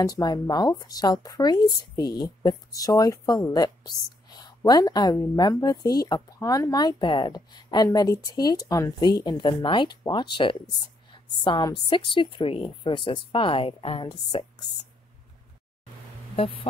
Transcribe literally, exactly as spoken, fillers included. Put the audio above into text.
And my mouth shall praise thee with joyful lips, when I remember thee upon my bed, and meditate on thee in the night watches. Psalm sixty-three, verses five and six. The